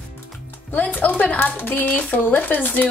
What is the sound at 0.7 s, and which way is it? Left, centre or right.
Speech, left.